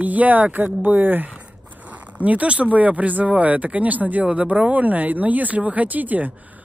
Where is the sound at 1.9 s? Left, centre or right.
Right.